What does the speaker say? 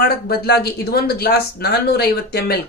ಮಾಡಕ್ ಬದಲಾಗಿ ಇದು ಒಂದು ಗ್ಲಾಸ್ 450 ml.